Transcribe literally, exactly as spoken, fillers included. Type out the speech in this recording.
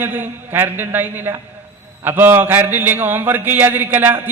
Current ഉണ്ടായിരുന്നില്ല. അപ്പോ current ഇല്ലെങ്കിൽ ഹോംവർക്ക് ചെയ്യാതിരിക്കല.